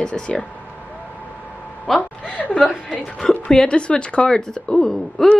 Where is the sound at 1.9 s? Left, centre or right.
Centre.